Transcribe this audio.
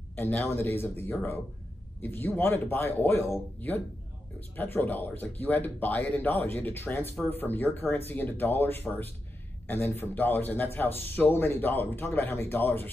And now in the days of the euro, if you wanted to buy oil, it was petrodollars. Like you had to buy it in dollars. You had to transfer from your currency into dollars first, and then from dollars. And that's how so many dollars, we talk about how many dollars are